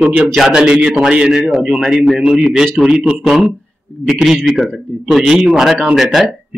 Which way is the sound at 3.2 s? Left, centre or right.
Centre.